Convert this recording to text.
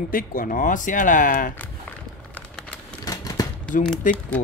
Tích của nó sẽ là dung tích của.